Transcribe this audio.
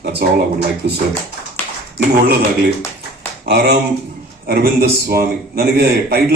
That's all I would like to say. ನಿಮ್ಗೆ ಒಳ್ಳೇದಾಗ್ಲಿ. ಆರಾಮ್ ಅರವಿಂದ ಸ್ವಾಮಿ, ನನಗೆ ಟೈಟ್ಲ್.